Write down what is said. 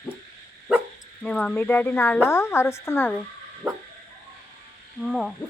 మీ mummy daddy నాళ్ళ అరుస్తున్నది. అమ్మో.